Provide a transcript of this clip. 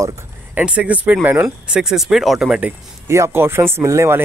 And 6 speed manual, 6 speed automatic, ये आपको options मिलने वाले।